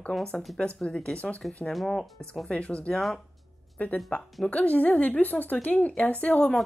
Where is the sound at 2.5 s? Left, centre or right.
Left.